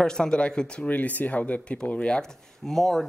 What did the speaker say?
First time that I could really see how the people react. More